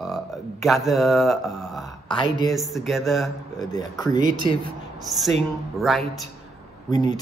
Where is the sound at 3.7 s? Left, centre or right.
Centre.